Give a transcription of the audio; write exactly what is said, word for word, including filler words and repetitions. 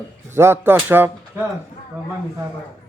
যত সব।